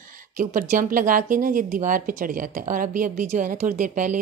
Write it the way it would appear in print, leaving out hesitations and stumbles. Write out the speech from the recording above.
के ऊपर जंप लगा के ना ये दीवार पे चढ़ जाता है। और अभी अभी जो है ना थोड़ी देर पहले।